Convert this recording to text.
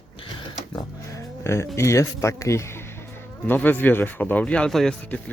No. I jest taki nowe zwierzę w hodowli, ale to jest takie.